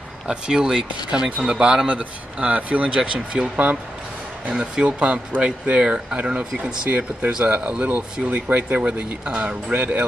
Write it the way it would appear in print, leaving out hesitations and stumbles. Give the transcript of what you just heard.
A fuel leak coming from the bottom of the fuel injection fuel pump, and the fuel pump right there, I don't know if you can see it, but there's a little fuel leak right there where the red